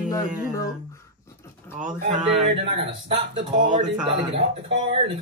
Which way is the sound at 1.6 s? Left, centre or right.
Centre.